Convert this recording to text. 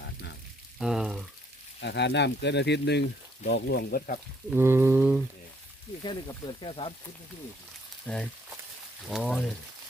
ขาดน้ำ ถ้าขาดน้ำเกินอาทิตย์หนึ่งดอกร่วงเบิดครับ นี่แค่นี้ก็เปิดแค่ 30 นาที ไหน อ๋อ เนี่ย